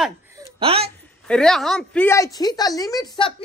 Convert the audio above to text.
हैं? रे हम पियै छी त लिमिट से।